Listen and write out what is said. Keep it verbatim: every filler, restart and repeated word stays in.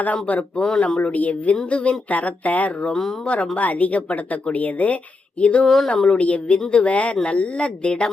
பாதாம் பருப்பும் நம்மளுடைய விந்துவின் தரத்தை ரொம்ப ரொம்ப அதிகப்படுத்தக்கூடியது. இதுவும் நம்மளுடைய விந்துவை நல்ல திடம்.